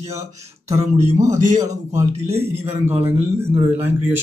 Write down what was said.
தர முடியுமோ அதே அளவு குவாலிட்டியிலே இனி வரும் காலங்களில் எங்களுடைய லைன் கிரியேஷன்.